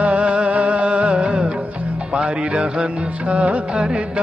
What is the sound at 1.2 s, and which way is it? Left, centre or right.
Music of bollywood, right.